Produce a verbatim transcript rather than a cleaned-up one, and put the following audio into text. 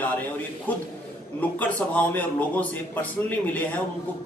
आ रहे हैं और ये खुद नुक्कड़ सभाओं में और लोगों से पर्सनली मिले हैं और उनको।